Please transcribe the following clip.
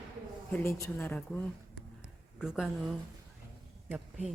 벨린초나라고 루가노 옆에